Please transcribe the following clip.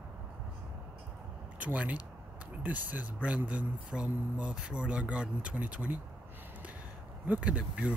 20. This is Brandon from Florida Garden 2020. Look at the beautiful.